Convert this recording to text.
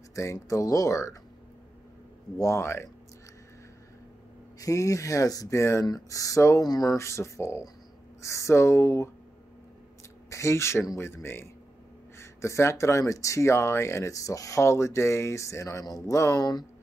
Thank the Lord. Why? He has been so merciful, so patient with me. The fact that I'm a TI and it's the holidays and I'm alone.